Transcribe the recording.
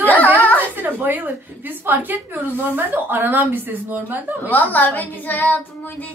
Benim sesine bayılır. Biz fark etmiyoruz normalde, o aranan bir ses normalde ama. Vallahi ben hiç hayatım boyunca.